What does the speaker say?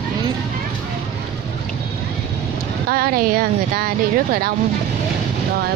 Tối ở đây người ta đi rất là đông. Rồi.